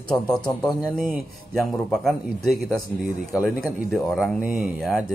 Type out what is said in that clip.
Contoh-contohnya nih yang merupakan ide kita sendiri. Kalau ini kan ide orang nih ya.